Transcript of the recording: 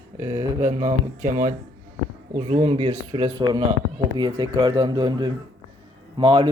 Ben Namık Kemal. Uzun bir süre sonra hobiye tekrardan döndüm. Malum.